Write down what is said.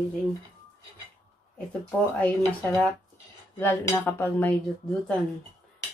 Ito po ay masarap, lalo na kapag may dutdutan.